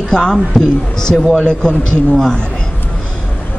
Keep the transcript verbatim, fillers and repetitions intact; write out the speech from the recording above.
Campi se vuole continuare.